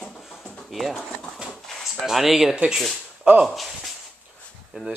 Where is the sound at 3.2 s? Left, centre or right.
Centre.